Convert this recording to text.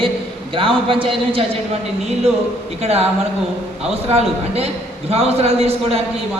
గ్రామ పంచాయతీ నుంచి వచ్చేటువంటి నీళ్లు ఇక్కడ మనకు అవసరాలు అంటే గృహ అవసరాలు తీసుకోవడానికి.